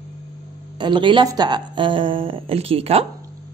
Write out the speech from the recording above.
الغلاف تاع الكيكه.